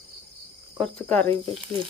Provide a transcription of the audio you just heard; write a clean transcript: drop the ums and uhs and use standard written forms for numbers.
കുറച്ച് കറിവേപ്പില.